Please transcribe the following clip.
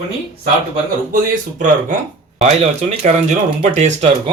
பண்ணி சாப்பிட்டு பாருங்க, ரொம்பவே சூப்பராக இருக்கும். வாயில வச்சோடனே கரைஞ்சிரும், ரொம்ப டேஸ்ட்டாக இருக்கும்.